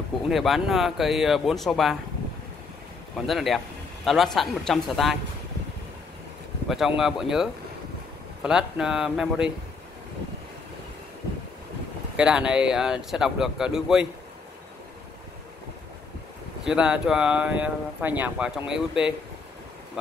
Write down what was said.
Cũng để bán cây 463 còn rất là đẹp. Ta loát sẵn 100 style vào trong bộ nhớ flash memory. Cái đàn này sẽ đọc được đuôi quay. Chúng ta cho file nhạc vào trong USB.